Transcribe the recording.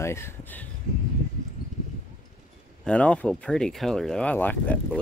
An awful pretty color, though. I like that blue.